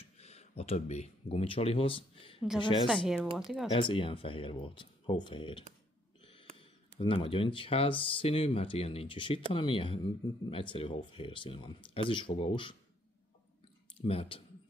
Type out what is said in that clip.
A többi gumicsalihoz. És ez fehér volt, igaz? Ez ilyen fehér volt. Hófehér. Ez nem a gyöngyház színű, mert ilyen nincs is itt, hanem ilyen egyszerű hófehér színű van. Ez is fogós, mert